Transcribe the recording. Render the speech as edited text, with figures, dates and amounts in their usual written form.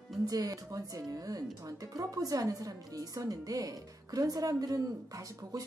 문제 두 번째는 저한테 프로포즈하는 사람들이 있었는데 그런 사람들은 다시 보고